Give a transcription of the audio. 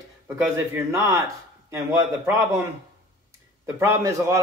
Because if you're not, and what the problem is a lot